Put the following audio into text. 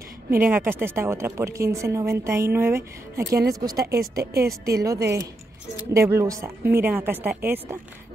Miren, acá está esta otra por $15.99. ¿A quién les gusta este estilo de blusa? Miren, acá está esta.